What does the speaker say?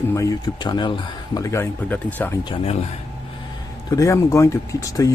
In my YouTube channel. Maligayang pagdating sa aking channel. Today I'm going to teach to you.